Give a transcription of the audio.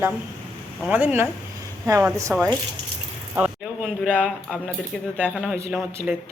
আমাদের নয়, হ্যাঁ আমাদের সবাই। হ্যালো বন্ধুরা, আপনাদেরকে তো দেখানো হয়েছিল আমার ছেলের।